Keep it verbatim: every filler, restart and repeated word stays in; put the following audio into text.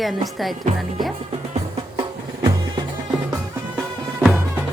ಅನ್ನಿಸ್ತಾ ಇತ್ತು ನನಗೆ.